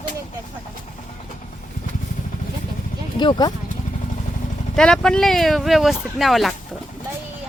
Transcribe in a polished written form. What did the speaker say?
घेऊ का? त्याला पण लय व्यवस्थित न्यावं लागतं. लई.